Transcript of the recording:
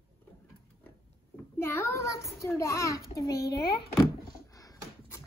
Now let's do the activator.